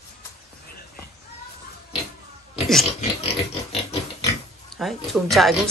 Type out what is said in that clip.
Đấy, chuồng trại cũng.